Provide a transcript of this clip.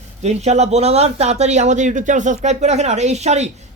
তো ইনশাল্লাহ বোন আমার, তাড়াতাড়ি আমাদের YouTube channel subscribe করে রাখেন। আর এই শাড়ি।